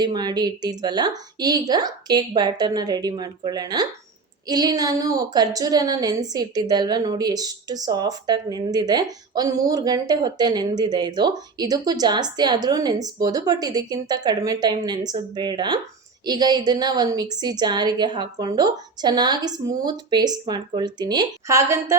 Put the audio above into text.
ಮಾಡಿ ಇಟ್ಟಿದ್ವಲ್ಲ, ಈಗ cake ಬ್ಯಾಟರ್ನ ready ಮಾಡ್ಕೊಳ್ಳೋಣ. ಇಲ್ಲಿ ನಾನು ಖರ್ಜೂರನ ನೆನೆಸಿ ಇಟ್ಟಿದ್ದಲ್ವ, ನೋಡಿ ಎಷ್ಟು ಸಾಫ್ಟಾಗಿ ನೆಂದಿದೆ. ಒಂದು 3 ಗಂಟೆ ಹೊತ್ತೆ ನೆಂದಿದೆ ಇದು. ಇದಕ್ಕೂ ಜಾಸ್ತಿ ಆದರೂ ನೆನೆಸ್ಬೋದು, ಬಟ್ ಇದಕ್ಕಿಂತ ಕಡಿಮೆ ಟೈಮ್ ನೆನೆಸೋದು ಬೇಡ. ಈಗ ಇದನ್ನು ಒಂದು ಮಿಕ್ಸಿ ಜಾರಿಗೆ ಹಾಕ್ಕೊಂಡು ಚೆನ್ನಾಗಿ ಸ್ಮೂತ್ ಪೇಸ್ಟ್ ಮಾಡ್ಕೊಳ್ತೀನಿ. ಹಾಗಂತ.